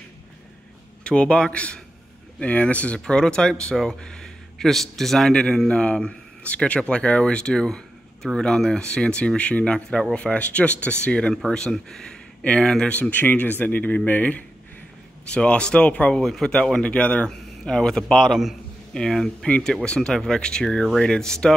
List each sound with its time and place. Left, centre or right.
1.0 s speech: centre
13.1 s speech: left
16.2 s speech: centre
17.3 s a man's voice: centre
18.9 s speech: centre